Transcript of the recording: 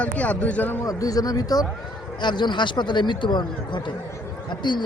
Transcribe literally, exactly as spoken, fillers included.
আর কি। আর দুইজনের ম- দুইজনের ভিতর একজন হাসপাতালে মৃত্যুবরণ ঘটে আর তিন।